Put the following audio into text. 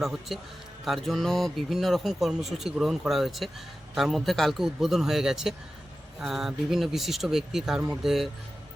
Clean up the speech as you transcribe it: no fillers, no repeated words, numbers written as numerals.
হচ্ছে, তার জন্য বিভিন্ন রকম কর্মসূচি গ্রহণ করা হয়েছে। তার মধ্যে কালকে উদ্বোধন হয়ে গেছে। বিভিন্ন বিশিষ্ট ব্যক্তি, তার মধ্যে।